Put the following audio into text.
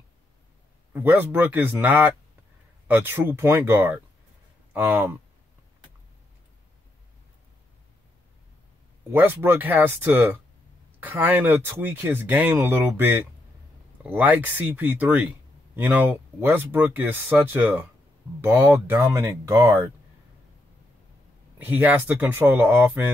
Westbrook is not a true point guard. Westbrook has to kind of tweak his game a little bit like CP3. You know, Westbrook is such a ball dominant guard. He has to control the offense.